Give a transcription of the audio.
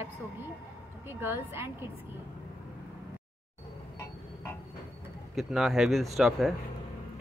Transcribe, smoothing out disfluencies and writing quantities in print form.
होगी जो कि girls and kids की है। कितना हैवी स्टफ है।